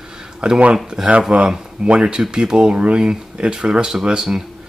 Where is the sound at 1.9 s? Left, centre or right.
Right.